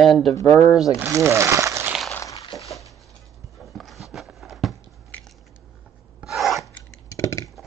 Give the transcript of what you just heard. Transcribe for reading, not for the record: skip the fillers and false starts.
And Devers again.